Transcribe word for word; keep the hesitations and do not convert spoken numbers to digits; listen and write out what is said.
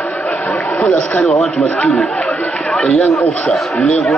Huyu askari wa watu maskini, a young officer, mlengo.